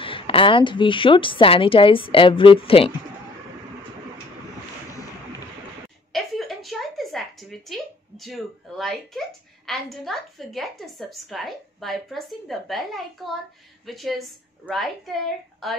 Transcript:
And we should sanitize everything. If you enjoyed this activity, do like it and do not forget to subscribe by pressing the bell icon, which is right there.